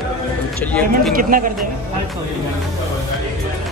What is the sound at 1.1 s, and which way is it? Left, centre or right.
Speech, centre.